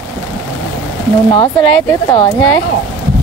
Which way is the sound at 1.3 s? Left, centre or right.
Centre.